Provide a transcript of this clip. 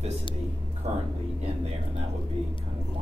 Specificity currently in there, and that would be kind of